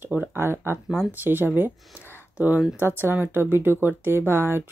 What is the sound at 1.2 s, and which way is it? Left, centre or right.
Speech, right.